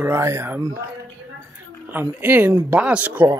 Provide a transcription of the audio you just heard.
Here I am. I'm in Bosscar.